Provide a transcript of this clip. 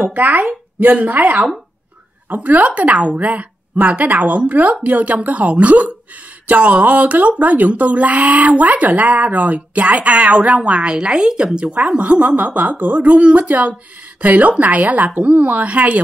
Một cái nhìn thấy ổng, ổng rớt cái đầu ra, mà cái đầu ổng rớt vô trong cái hồ nước. Trời ơi, cái lúc đó Dượng Tư la quá trời la rồi, chạy ào ra ngoài lấy chùm chìa khóa mở mở mở mở cửa rung hết trơn. Thì lúc này á là cũng 2 giờ.